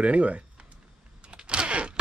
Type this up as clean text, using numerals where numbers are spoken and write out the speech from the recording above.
Anyway.